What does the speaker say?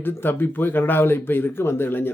தப்பி போய் கனடாவில் இப்போ இருக்கும் அந்த இளைஞன்.